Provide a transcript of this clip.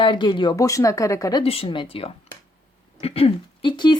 Geliyor. Boşuna kara kara düşünme diyor. 2.